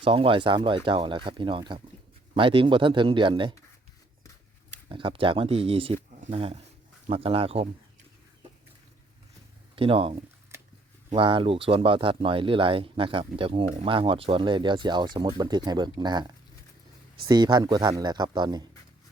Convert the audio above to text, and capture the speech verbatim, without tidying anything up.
สองร้อยสามร้อยเจ้าแล้วครับพี่น้องครับ หมายถึงบ่ทันถึงเดือนเลย นะครับ จากวันที่ ยี่สิบนะฮะ มกราคม พี่น้อง ว่าลูกสวนบ่าวทัดหน่อยหรือไรนะครับจากหูมาหอดสวนเลยเดี๋ยวสิเอาสมุดบันทึกให้เบิ่งนะฮะ สี่พันกว่าท่านแล้วครับตอนนี้